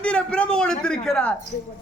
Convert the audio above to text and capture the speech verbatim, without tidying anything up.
பிரம்பு கொடுத்திருக்கிறார்.